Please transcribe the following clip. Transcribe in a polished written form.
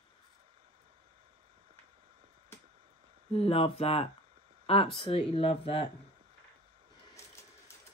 Love that. Absolutely love that.